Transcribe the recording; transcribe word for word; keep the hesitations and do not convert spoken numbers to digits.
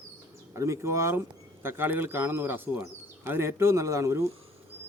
അത് മിക്കവാറും തക്കാളികൾ കാണുന്ന ഒരു അസുഖമാണ്. അതിന് ഏറ്റവും നല്ലതാണ് ഒരു.